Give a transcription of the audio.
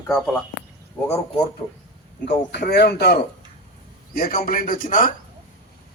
కాపలా, ఒకరు కోర్టు, ఇంకా ఒక్కరే ఉంటారు. ఏ కంప్లైంట్ వచ్చినా.